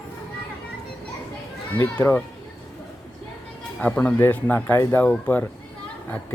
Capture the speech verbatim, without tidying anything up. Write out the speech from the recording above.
મિત્રો, આપણા દેશના કાયદા ઉપર આ.